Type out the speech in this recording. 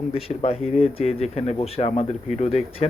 দেশের বাহিরে যে যেখানে বসে আমাদের ভিডিও দেখছেন।